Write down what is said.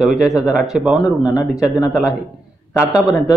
44,852 रुग्णांना डिस्चार्ज देण्यात आला आहे. तर आतापर्यंत.